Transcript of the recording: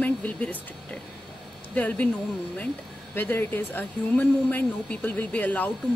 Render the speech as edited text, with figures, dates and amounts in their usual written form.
Will be restricted. There will be no movement, whether it is a human movement, no people will be allowed to.